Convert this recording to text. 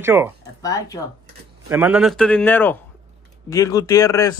Pancho. Le mandan este dinero. Gil Gutiérrez.